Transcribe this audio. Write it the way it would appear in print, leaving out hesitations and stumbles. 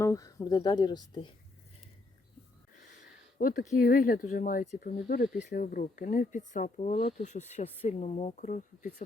Буде далі рости. Ось такий вигляд вже мають ці помідори після обробки. Не підсапувала, тому що зараз сильно мокро.